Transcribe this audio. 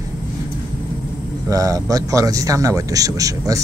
و باید پارازیت هم نباید داشته باشه. باید.